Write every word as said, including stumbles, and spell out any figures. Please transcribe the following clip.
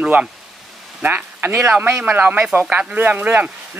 รวม นะอันนี้เราไม่เราไม่โฟกัสเรื่องเรื่อง